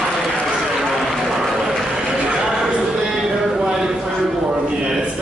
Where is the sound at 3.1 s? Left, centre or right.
Centre.